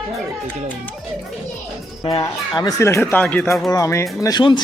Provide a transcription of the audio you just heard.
আমি সিলেটে থাকি, তারপর আমি মানে শুনছি।